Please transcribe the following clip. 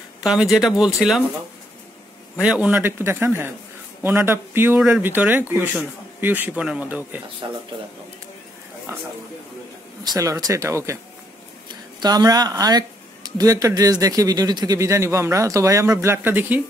তো আমি যেটা বলছিলাম ভাইয়া, ওনাটা একটু দেখান। হ্যাঁ, ওনাটা পিওরের ভিতরে খুবই সুন্দর, পিওর শিফনের মধ্যে। ওকে, সেলার হচ্ছে এটা। ওকে, তো আমরা আরেক দু একটা ড্রেস দেখে ভিডিওটি থেকে বিদায় নিব আমরা। তো ভাই আমরা ব্ল্যাকটা দেখি।